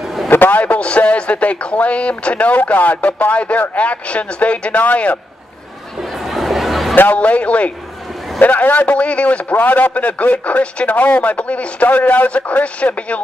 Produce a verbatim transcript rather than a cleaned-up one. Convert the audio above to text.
The Bible says that they claim to know God, but by their actions they deny Him. Now lately, and I, and I believe he was brought up in a good Christian home. I believe he started out as a Christian, but you